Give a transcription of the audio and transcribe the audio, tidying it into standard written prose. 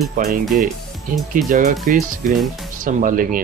पाएंगे। इनकी जगह क्रिस ग्रीन संभालेंगे।